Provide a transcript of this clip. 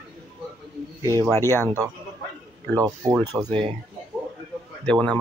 variando los pulsos de una.